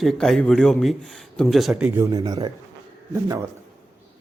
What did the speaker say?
काही व्हिडिओ मी तुमच्यासाठी घेऊन येणार आहे. धन्यवाद.